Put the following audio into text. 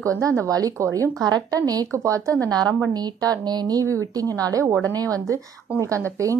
வந்து அந்த வலி குறையும். கரெக்டாக நேக்கு பார்த்து அந்த நரம்பை நீட்டாக நீவி விட்டிங்கனாலே உடனே வந்து உங்களுக்கு அந்த பெயின்.